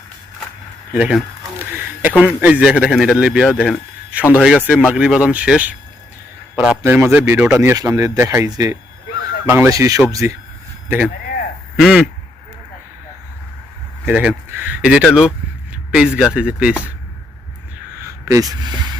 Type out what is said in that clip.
এই দেখেন এখন এই যে দেখেন এটা লিবিয়া, দেখেন সন্ধ্যা হয়ে গেছে, মাগরিব আজান শেষ। পর আপনার মাঝে ভিডিওটা নিয়ে আসলাম যে দেখাই যে বাংলাদেশি সবজি। দেখেন, এই দেখেন, এই যেটা হলো পেঁয়াজ গাছ, এই যে পেঁয়াজ পেঁয়াজ।